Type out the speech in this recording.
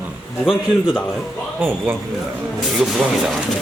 무광 필름도 나와요? 어, 무광 필름. 이거 무광이잖아.